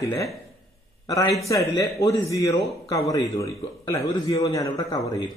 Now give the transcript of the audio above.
Right സൈഡിലെ ഒരു zero cover ചെയ്ത് ഒഴിക്കുക, അല്ലെ? ഒരു സീറോ ഞാനിവിടെ കവർ ചെയ്തു.